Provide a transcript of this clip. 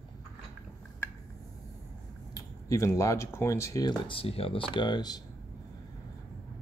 Even larger coins here. Let's see how this goes.